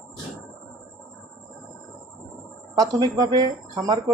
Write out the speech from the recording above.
প্রাথমিকভাবে খামার।